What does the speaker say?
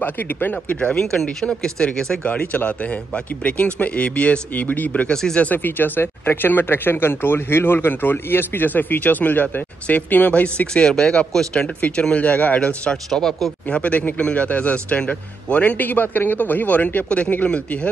बाकी डिपेंड आपकी driving condition, आप किस तरीके से गाड़ी चलाते हैं। बाकी ब्रेकिंग्स में ABS, EBD, brake assist जैसे फीचर्स है। ट्रैक्शन में traction control, hill hold control, ESP जैसे फीचर्स मिल जाते हैं। सेफ्टी में भाई 6 एयरबैग आपको स्टैंडर्ड फीचर मिल जाएगा। Idle start stop आपको यहाँ पे देखने के लिए मिल जाता है as a standard. Warranty की बात करेंगे तो वही वारंटी आपको देखने के लिए मिलती है।